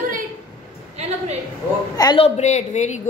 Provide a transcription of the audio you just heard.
Elaborate. Elaborate, very good.